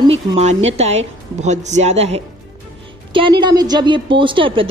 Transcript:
धार्मिक मान्यताएं बहुत ज्यादा है। कनाडा में जब ये पोस्टर।